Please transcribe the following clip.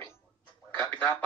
Когда.